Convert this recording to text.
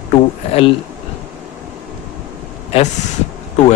2L F 2.